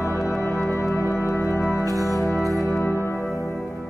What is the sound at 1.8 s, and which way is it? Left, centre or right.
Organ, right.